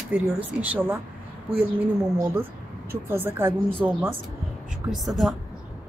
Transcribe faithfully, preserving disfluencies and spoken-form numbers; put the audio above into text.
Veriyoruz. İnşallah bu yıl minimum olur. Çok fazla kaybımız olmaz. Şu Krista da.